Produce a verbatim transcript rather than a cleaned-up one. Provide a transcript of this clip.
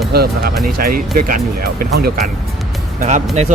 เพิ่มนะครับ อันนี้ใช้ด้วยกันอยู่แล้วเป็นห้องเดียวกัน นะครับในส่วน